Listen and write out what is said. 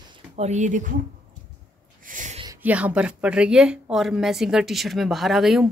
और ये देखो यहाँ बर्फ़ पड़ रही है और मैं single T shirt में बाहर आ गई हूँ।